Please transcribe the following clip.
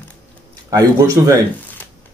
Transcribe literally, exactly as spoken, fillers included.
Aí o gosto vem.